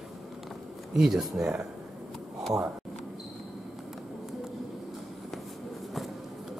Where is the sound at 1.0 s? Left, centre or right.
Centre.